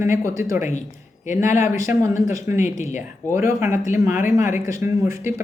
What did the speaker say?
കൊത്തിത്തുടങ്ങി. എന്നാൽ ആ വിഷമൊന്നും കൃഷ്ണനേറ്റില്ല. ഓരോ ഫണത്തിലും മാറി മാറി കൃഷ്ണൻ മുഷ്ടി.